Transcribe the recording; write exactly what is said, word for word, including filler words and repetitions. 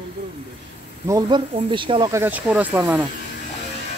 nol bir o'n besh ga aloqaga chiqaverasizlar mana.